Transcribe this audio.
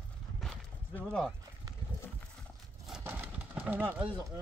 بابا. اومد عزیزم.